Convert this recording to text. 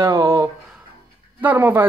Darmowa.